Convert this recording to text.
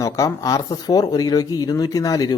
നോക്കാം. RSS 4 ഒരു കിലോയ്ക്ക് 204 രൂപ.